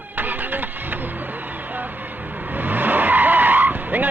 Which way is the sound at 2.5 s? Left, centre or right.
Right.